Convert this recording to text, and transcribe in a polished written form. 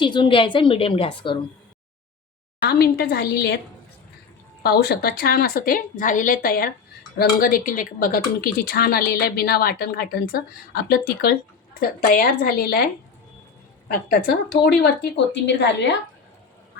शिजून घ्यायचं आहे मिडियम गॅस करून. 10 मिनटं झालेली आहेत, पाहू शकता छान असं ते झालेलं आहे तयार. रंग देखील बघा तुम्ही किती छान आलेला आहे. बिना वाटण घाटणचं आपलं तिखट तयार झालेलं आहे पाकटाचं. थोडी वरती कोथिंबीर घालूया.